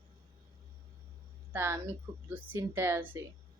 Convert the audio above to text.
তা আমি খুব দুশ্চিন্তায় আছি।